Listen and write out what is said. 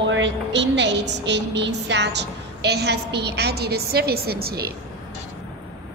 Or inlay, it means that it has been added sufficiently.